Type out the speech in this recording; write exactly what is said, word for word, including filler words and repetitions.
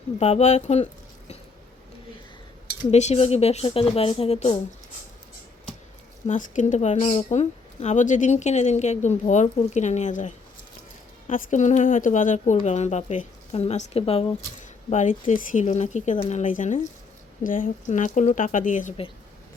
বাবা এখন বেশিরভাগই ব্যবসার কাজে বাইরে থাকে, তো মাছ কিনতে পারে না ওরকম। আবার যেদিন কেনে দিনকে একদম ভরপুর কিনে নেওয়া যায়। আজকে মনে হয় হয়তো বাজার করবে আমার বাপে, কারণ আজকে বাবা বাড়িতে ছিল না কি কে জানে আল্লাহ জানে। যাই হোক, না করলেও টাকা দিয়ে আসবে।